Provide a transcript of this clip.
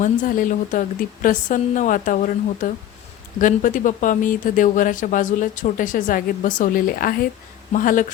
मन झालेलं होतं, अगदी प्रसन्न वातावरण होतं. गणपती बाप्पा मी इथं देवघराच्या बाजूला छोट्याशा जागेत बसवलेले आहेत. महालक्ष्मी.